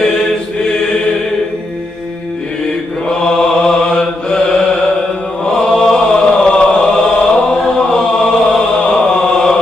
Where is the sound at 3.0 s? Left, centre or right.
Centre.